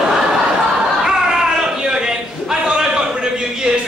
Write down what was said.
Ah, not you again. I thought I got rid of you years